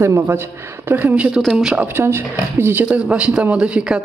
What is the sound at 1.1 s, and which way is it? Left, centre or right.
Speech, centre.